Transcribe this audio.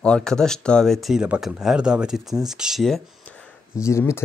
Arkadaş davetiyle bakın, her davet ettiğiniz kişiye 20